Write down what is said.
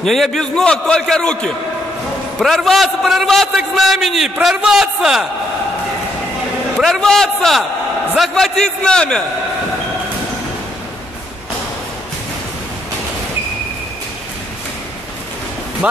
Не-не, без ног, только руки. Прорваться, прорваться к знамени! Прорваться! Прорваться! Захватить знамя!